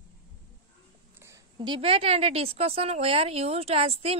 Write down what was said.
Debate and discussion were used as the